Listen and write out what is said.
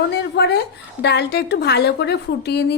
পরে ডালটা একটু ভালো করে ফুটিয়ে নিলে।